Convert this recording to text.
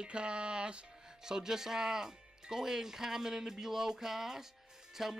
Cuz. So just go ahead and comment in the below, cuz. Tell me.